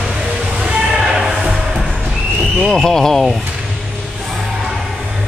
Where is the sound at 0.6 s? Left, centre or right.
Centre.